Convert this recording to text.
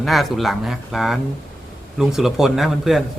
หน้าศูนย์หลังนะร้าน ลุงสุรพลนะเพื่อนๆ